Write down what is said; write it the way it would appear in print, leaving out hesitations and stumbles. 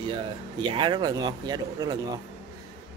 Giá rất là ngon, giá độ rất là ngon.